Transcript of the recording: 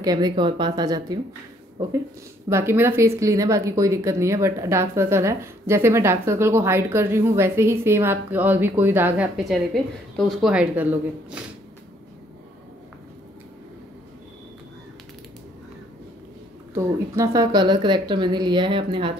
कैमरे के और पास आ जाती हूँ। ओके, बाकी मेरा फेस क्लीन है, बाकी कोई दिक्कत नहीं है, but dark circle है। जैसे मैं डार्क सर्कल को हाइड कर रही हूँ वैसे ही सेम आप और भी कोई दाग है आपके चेहरे पे तो उसको हाइड कर लोगे। तो इतना सा कलर करेक्टर मैंने लिया है अपने हाथ।